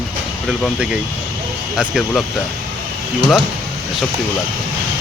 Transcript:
Petrol pump থেকেই আজকের ব্লগটা। কি ব্লগ? শক্তি ব্লগ।